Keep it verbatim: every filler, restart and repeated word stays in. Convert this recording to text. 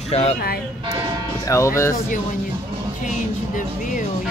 Shop Hi. With Elvis. I told you when you change the view.